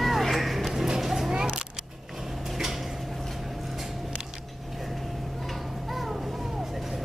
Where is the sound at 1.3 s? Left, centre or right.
Centre.